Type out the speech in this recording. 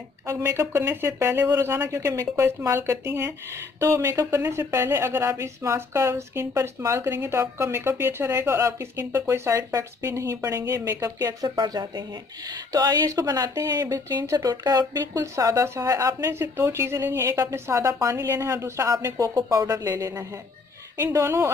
अब मेकअप करने से पहले वो रोज़ाना क्योंकि मेकअप का इस्तेमाल करती हैं, तो मेकअप करने से पहले अगर आप इस मास्क का स्किन पर इस्तेमाल करेंगे तो आपका मेकअप भी अच्छा रहेगा और आपकी स्किन पर कोई साइड इफ़ेक्ट्स भी नहीं पड़ेंगे। मेकअप के अक्सर पड़ जाते हैं। तो आइए इसको बनाते हैं। ये बेहतरीन सा टोटका है और बिल्कुल सादा सा है। आपने सिर्फ दो चीज़ें लेनी है, एक आपने सादा पानी लेना है और दूसरा आपने कोको पाउडर ले लेना है। इन दोनों।